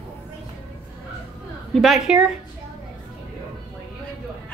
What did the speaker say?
You back here?